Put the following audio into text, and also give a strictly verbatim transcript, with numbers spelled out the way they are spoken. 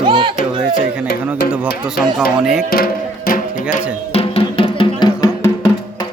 ভক্ত হয়েছে এখানে, এখানেও কিন্তু ভক্ত সংখ্যা অনেক, ঠিক আছে। দেখো।